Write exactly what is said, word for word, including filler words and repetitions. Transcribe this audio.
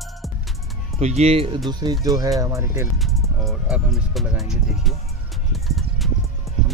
तो ये दूसरी जो है हमारी टेल, और अब हम इसको लगाएंगे। देखिए।